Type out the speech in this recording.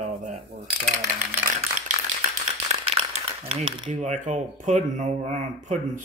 How that works out on that. I need to do like old Puddin' over on Puddin'